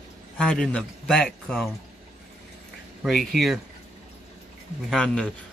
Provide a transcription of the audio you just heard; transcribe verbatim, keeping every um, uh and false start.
Hide in the back, um, right here behind the